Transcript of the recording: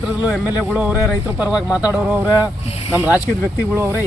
MLAಗಳು ಅವರೇ, ರೈತರ ಪರವಾಗಿ ಮಾತಾಡೋರು ಅವರೇ, ನಮ್ಮ ರಾಜಕೀಯದ ವ್ಯಕ್ತಿಗಳು ಅವರೇ.